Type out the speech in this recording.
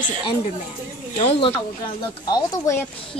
An Enderman. Don't look. We're gonna look all the way up here.